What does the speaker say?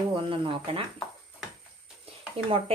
ഒന്ന് നോക്കണം. ഈ മുട്ട.